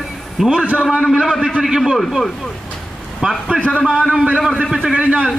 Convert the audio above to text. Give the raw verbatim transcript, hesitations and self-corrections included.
നൂറ് ശതമാനം വില വർദ്ധിച്ചിരിക്കുമ്പോൾ പത്ത് ശതമാനം വില വർദ്ധിപ്പിച്ചു കഴിഞ്ഞാൽ.